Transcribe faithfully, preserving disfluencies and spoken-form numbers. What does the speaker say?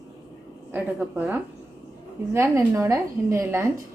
எடுக்க போகிறோம். இதுதான் என்னோட இன்றைய லஞ்ச்.